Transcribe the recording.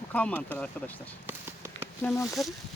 Bu kav mantarı arkadaşlar. Ne mantarı?